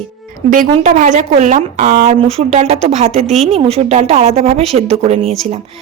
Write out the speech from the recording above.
বেগুনটা ভাজা করলাম, আর মুসুর ডালটা তো ভাতে দিইনি, মুসুর ডালটা আলাদাভাবে সেদ্ধ করে নিয়েছিলাম।